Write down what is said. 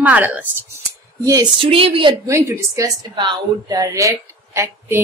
Medalist. Yes, today we are going to discuss about direct acting.